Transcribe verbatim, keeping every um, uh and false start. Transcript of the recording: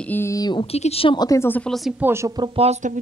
E o que que te chamou a atenção? Você falou assim, poxa, o propósito é muito